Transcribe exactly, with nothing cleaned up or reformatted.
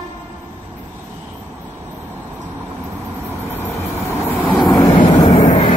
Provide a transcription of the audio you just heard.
(no speech)